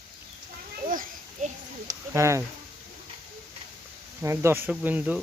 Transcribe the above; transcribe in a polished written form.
হ্যাঁ হ্যাঁ দর্শকবিন্দু।